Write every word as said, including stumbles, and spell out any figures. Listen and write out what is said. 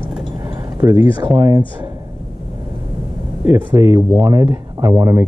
For these clients, if they wanted, I want to make